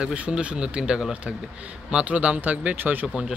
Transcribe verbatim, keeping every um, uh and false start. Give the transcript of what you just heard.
থাকবে, সুন্দর সুন্দর তিনটা কালার থাকবে। মাত্র দাম থাকবে ছয়শো পঞ্চাশ।